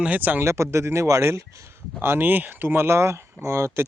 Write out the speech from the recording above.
हे चांगल्या पद्धतीने वाढेल आणि तुम्हाला.